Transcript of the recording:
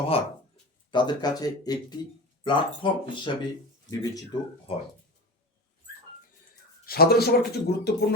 সভার তাদের কাছে একটি প্ল্যাটফর্ম হিসাবে বিবেচিত হয়। সাধারণ সভার কিছু গুরুত্বপূর্ণ।